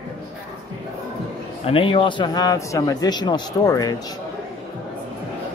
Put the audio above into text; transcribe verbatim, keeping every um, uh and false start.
And then you also have some additional storage.